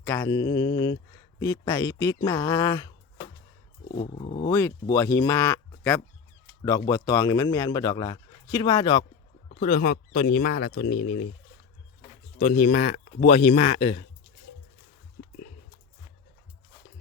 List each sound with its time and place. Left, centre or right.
0.0 s speech: centre
4.5 s speech: centre; by 10.9 s left
10.9 s speech: left
12.4 s speech: left